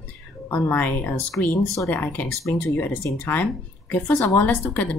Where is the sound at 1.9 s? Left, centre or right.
Left.